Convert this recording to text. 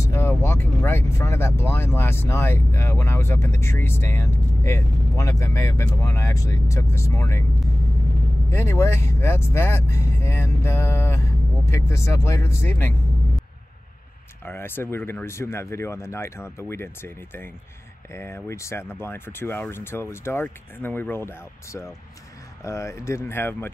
Walking right in front of that blind last night when I was up in the tree stand. One of them may have been the one I actually took this morning. Anyway, that's that, and we'll pick this up later this evening. All right, I said we were going to resume that video on the night hunt, but we didn't see anything. And we just sat in the blind for 2 hours until it was dark, and then we rolled out. So it didn't have much.